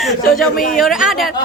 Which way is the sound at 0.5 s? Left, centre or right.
Left.